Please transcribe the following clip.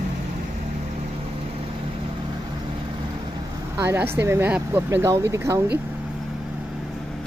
रास्ते में मैं आपको अपना गांव भी दिखाऊंगी।